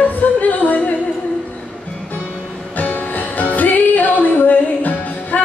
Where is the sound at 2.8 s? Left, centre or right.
Left.